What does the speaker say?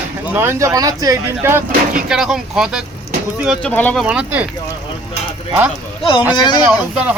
নয়ন যে বানাচ্ছে এই ডিমটা, তুমি কি কিরকম খাওয়াতে খুশি হচ্ছে ভালো করে বানাতে? হ্যাঁ, আজকে তাহলে অরূপদার।